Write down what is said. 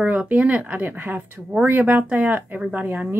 Grew up in it. I didn't have to worry about that. Everybody I knew.